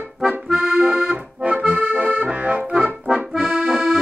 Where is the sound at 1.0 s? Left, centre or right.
Right.